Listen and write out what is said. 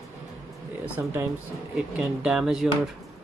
Sometimes it can damage your